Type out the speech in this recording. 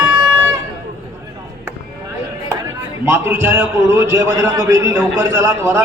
मातृछाया कोरडू, जय Bajrang Bailey, लवकर चला, त्वरा.